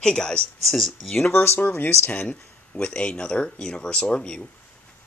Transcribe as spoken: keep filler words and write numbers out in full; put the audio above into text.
Hey guys, this is Universal Reviews ten with another Universal Review.